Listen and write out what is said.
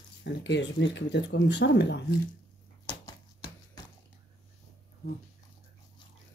أنا كيعجبني الكبده تكون مشرمله.